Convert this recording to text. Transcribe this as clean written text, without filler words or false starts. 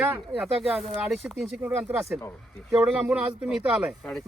आता 250-300 किलोमीटर अंतर असेल, तेवढं लांबून आज तुम्ही इथं आलाय.